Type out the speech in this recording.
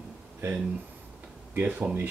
and gas formation.